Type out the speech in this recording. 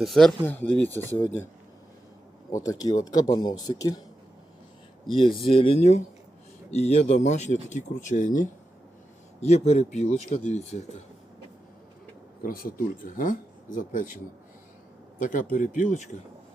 Серпня, дивіться, сьогодні отакі от кабаносики. Є з зеленню і є домашні такі кручені. Є перепілочка, дивіться, яка красотулька, га? Запечена. Така перепілочка.